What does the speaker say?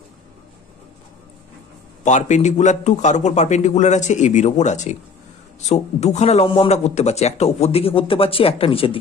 Perpendicular to কার উপর perpendicular আছে? এবির ওপর আছে। সো দুখানা লম্ব আমরা করতে পারছি, একটা উপর দিকে করতে পারছি, একটা নিচের দিকে।